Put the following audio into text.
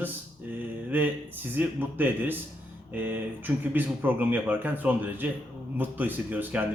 Ve sizi mutlu ederiz. Çünkü biz bu programı yaparken son derece mutlu hissediyoruz kendimizi.